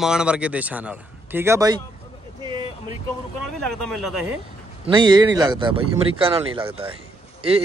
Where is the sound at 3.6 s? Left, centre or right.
Centre.